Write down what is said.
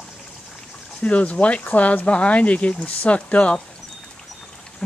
See those white clouds behind it getting sucked up.